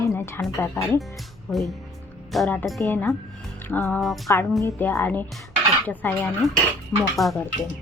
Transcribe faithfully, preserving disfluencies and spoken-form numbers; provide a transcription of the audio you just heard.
ना छान प्रकारे होईल. तर आता ते ना काढून घेते आणि त्याच्या साहाय्याने मोकळा करते.